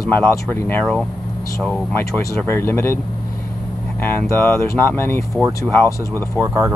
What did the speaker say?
My lot's really narrow, so my choices are very limited. And there's not many 4-2 houses with a 4-car